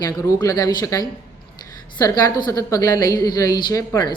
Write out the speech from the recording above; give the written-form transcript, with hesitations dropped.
ક્યાંક રોક લગાવી શકાય. સરકાર તો સતત પગલાં લઈ રહી છે, પણ.